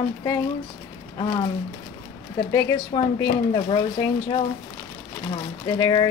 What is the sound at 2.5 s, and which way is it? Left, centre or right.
Speech, centre.